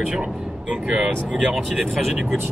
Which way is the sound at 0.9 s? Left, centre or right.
Centre.